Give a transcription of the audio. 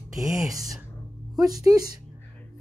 This? What's this?